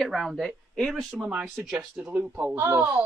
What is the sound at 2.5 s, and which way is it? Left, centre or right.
Speech, right.